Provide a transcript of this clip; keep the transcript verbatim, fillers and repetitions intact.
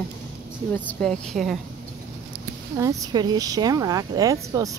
See what's back here. That's pretty. A shamrock. That's supposed to